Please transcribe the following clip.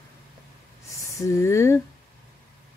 10。